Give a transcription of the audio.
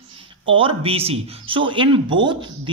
or BC. So in both